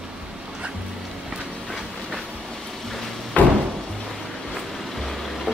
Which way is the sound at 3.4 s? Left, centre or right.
Left.